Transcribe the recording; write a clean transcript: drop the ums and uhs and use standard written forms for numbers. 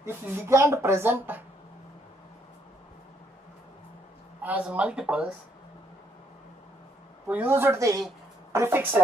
If ligand present as multiples, we used the prefix.